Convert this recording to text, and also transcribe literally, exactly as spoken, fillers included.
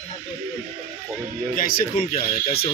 कैसे खून किया है, कैसे?